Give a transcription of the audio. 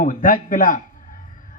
બધા જ પેલા.